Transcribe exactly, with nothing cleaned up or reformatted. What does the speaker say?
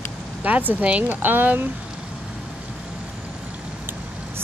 That's a thing. Um...